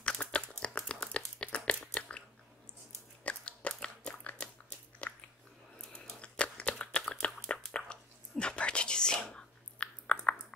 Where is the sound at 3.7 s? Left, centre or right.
Centre.